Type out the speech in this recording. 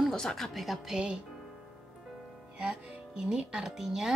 Kok sak kabeh-kabeh. Ya, ini artinya.